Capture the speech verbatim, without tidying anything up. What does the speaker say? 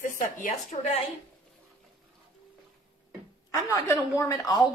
This up yesterday. I'm not gonna warm it all